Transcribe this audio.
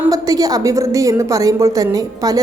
സാമ്പത്തിക അഭിവൃദ്ധി എന്ന് പറയുമ്പോൾ തന്നെ പല